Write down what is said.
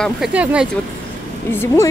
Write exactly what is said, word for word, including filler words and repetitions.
Хотя, знаете, вот и зимой.